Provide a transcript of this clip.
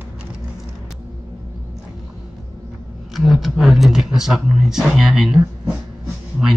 ल, तपाईहरुले देख्न सक्नुहुनेछ यहाँ हैन। मैले।